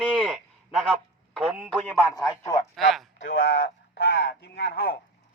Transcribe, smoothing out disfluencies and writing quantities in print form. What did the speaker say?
นี่นะครับ ผมผู้ใหญ่บ้านสายจวดครับ ถือว่าพาทีมงานเฮา